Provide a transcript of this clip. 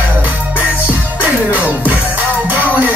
Bitch, bend it over. Go ahead.